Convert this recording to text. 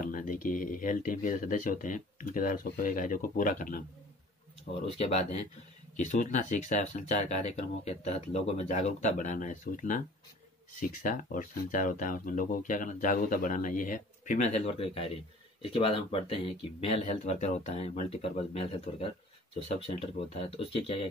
करना। देखिए health team के जो सदस्य होते हैं उनके द्वारा सौंपे गए कार्यों को पूरा करना। और उसके बाद है कि सूचना शिक्षा और संचार कार्यक्रमों के तहत लोगों में जागरूकता बढ़ाना है। सूचना शिक्षा और संचार होता है उसमें लोगों को क्या करना, जागरूकता बढ़ाना, ये है female health worker के कार्य। इसके बाद हम पढ़ते हैं कि male health worker होता है, multipurpose male health worker जो सब सेंटर पर होता है, तो उसके क्या क्या।